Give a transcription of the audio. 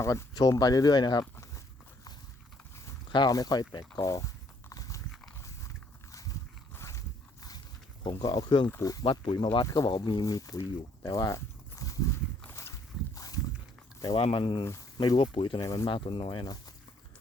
ก็ชมไปเรื่อยๆนะครับ ข้าวไม่ค่อยแตกกอ ผมก็เอาเครื่องปุ๋ยวัดปุ๋ยมาวัดก็บอกว่ามีปุ๋ยอยู่ แต่ว่ามันไม่รู้ว่าปุ๋ยตัวไหนมันมากตัวน้อยเนาะ